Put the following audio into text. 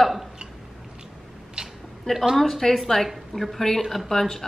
It almost tastes like you're putting a bunch